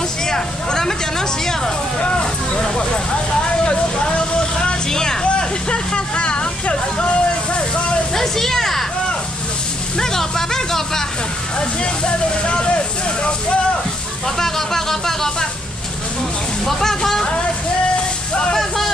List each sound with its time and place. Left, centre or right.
0.3 s a sound: centre
2.0 s vehicle: left
3.6 s music: left
4.8 s vehicle: centre
5.2 s vehicle: left
8.1 s a sound: centre
9.9 s a sound: centre
11.8 s speech: left
14.4 s a sound: centre
16.6 s speech: centre
17.2 s music: left
18.3 s speech: left